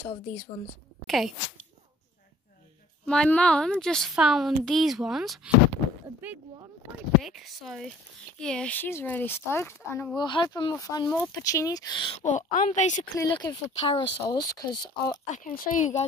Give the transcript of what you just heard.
Of these ones. Okay. My mom just found these ones. A big one, quite big. So yeah, she's really stoked, and we're hoping we'll find more Paccinis. Well, I'm basically looking for parasols because I can show you guys.